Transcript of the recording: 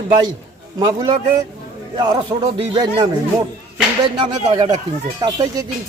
ভাই মাহবুলকে আরো ছোট দুই ভাইয়ের নামে, মোট তিন ভাইয়ের নামে জায়গাটা কিনছে। তার থেকে কিনছে।